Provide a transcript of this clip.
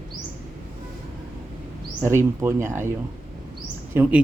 Rim po niya ay yung.